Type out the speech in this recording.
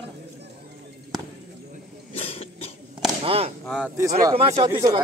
हाँ, हाँ, 30 अरे, तुम्हारा 34 होगा।